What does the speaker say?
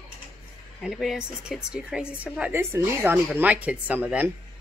Anybody else's kids do crazy stuff like this? And these aren't even my kids, some of them.